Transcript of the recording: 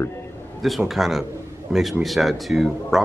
This one kind of makes me sad too.